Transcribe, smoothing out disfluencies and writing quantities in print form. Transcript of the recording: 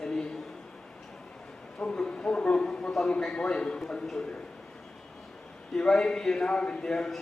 એની થોડું થોડું ઘણું પોતાનું કંઈક હોય 75. ટીવાયબીએના વિદ્યાર્થી.